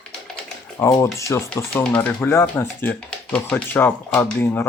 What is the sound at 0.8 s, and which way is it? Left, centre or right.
Speech, left.